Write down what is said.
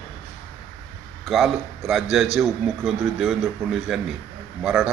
काल राज्याचे उपमुख्यमंत्री देवेंद्र फडणवीस यांनी मराठा